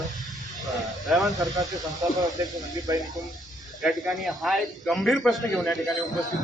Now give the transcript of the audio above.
दयावान सरकारचे संस्थापक अध्यक्ष संदीपभाई निकुम या ठिकाणी हा एक गंभीर प्रश्न घेऊन या ठिकाणी उपस्थित.